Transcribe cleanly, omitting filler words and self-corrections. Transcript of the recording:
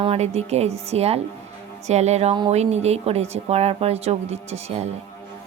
আমার এদিকে এই শিয়াল, শিয়ালের রং ওই নিজেই করেছে, করার পরে চোখ দিচ্ছে শিয়ালে।